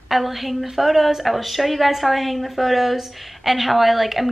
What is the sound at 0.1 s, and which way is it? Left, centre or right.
A woman's voice, centre.